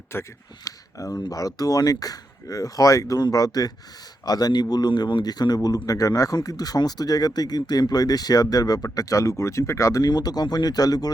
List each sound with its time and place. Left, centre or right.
0.1 s speech: left
0.6 s speech: left
10.0 s speech: left